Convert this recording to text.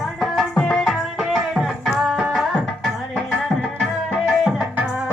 நானே நானே நன்னா நானே நானே நன்னா.